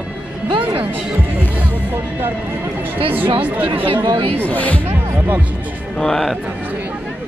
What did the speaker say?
Boją się. To jest rząd, który się boi swojego narodu. No.